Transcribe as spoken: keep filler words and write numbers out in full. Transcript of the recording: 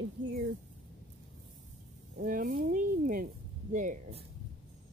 Here, and I'm leaving it there.